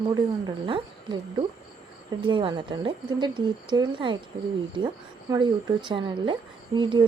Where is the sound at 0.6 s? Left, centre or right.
Right.